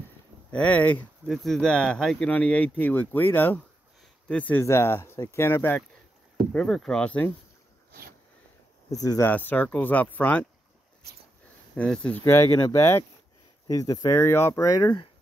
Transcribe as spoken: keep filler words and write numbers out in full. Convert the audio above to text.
Hey, this is uh, hiking on the A T with Guido. This is uh, the Kennebec River crossing. This is uh, Circles up front. And this is Greg in the back. He's the ferry operator.